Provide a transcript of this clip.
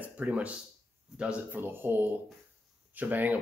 That pretty much does it for the whole shebang of